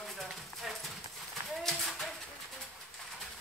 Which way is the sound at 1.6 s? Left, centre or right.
Centre.